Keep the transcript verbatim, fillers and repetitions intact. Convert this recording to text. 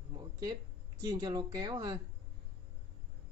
Mẫu chép chuyên cho loa kéo ha.